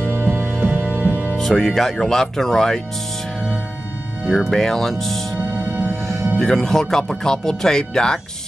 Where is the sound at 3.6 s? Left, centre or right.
Left.